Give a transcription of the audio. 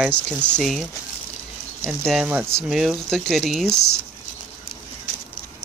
Guys can see. And then let's move the goodies.